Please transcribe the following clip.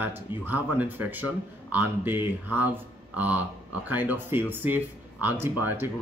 That you have an infection and they have a kind of fail-safe antibiotic.